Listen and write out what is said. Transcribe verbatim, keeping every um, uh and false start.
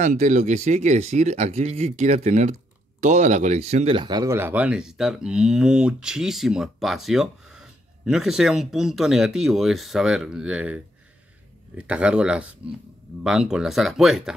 Lo que sí hay que decir, aquel que quiera tener toda la colección de las gárgolas va a necesitar muchísimo espacio. No es que sea un punto negativo, es saber, eh, estas gárgolas van con las alas puestas.